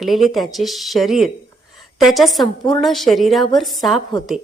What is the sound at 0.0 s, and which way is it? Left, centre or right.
A woman's voice, centre.